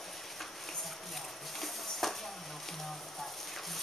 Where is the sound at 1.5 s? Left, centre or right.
Centre.